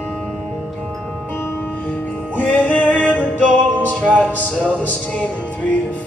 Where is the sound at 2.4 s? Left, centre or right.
Left.